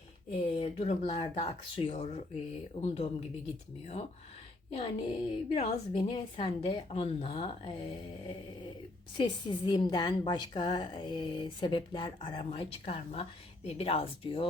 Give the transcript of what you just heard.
Durumlarda aksıyor, umduğum gibi gitmiyor. Yani biraz beni sen de anla. Sessizliğimden başka sebepler arama, çıkarma ve biraz diyor.